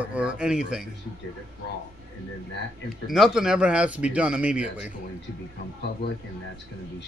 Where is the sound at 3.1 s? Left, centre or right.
Centre.